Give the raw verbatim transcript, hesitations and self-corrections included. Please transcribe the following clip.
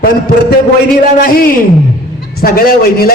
पण प्रत्येक वहिनीला नाही, सगळ्या वहिनीला.